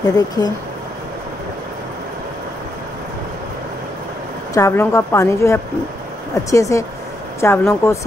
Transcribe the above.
ये देखिए चावलों का पानी जो है अच्छे से चावलों को।